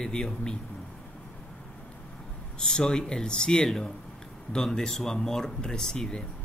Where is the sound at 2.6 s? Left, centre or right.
Centre.